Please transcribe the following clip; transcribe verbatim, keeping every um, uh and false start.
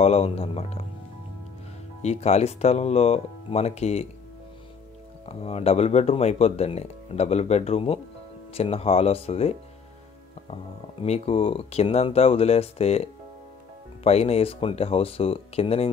ఉందన్నమాట. ఈ ఖాళీ స్థలంలో మనకి డబుల్ బెడ్రూమ్ అయిపోద్దండి. డబుల్ బెడ్రూము చిన్న హాల్ వస్తుంది. మీకు కిందంతా వదిలేస్తే పైన వేసుకుంటే హౌస్ కింద నుంచి.